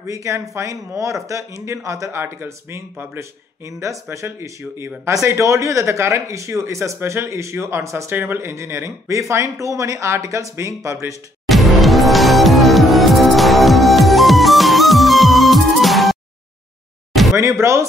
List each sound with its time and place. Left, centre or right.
0.0 s speech: right
11.4 s music: centre
17.1 s a sound: centre
17.4 s speech: right